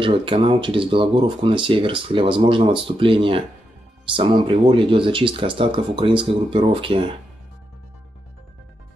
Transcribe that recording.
Канал через Белогоровку на Северск для возможного отступления. В самом Приволье идет зачистка остатков украинской группировки.